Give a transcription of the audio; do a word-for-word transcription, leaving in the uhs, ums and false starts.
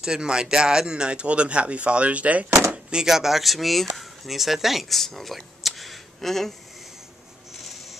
My dad, and I told him Happy Father's Day, and he got back to me, and he said thanks. I was like, mm-hmm.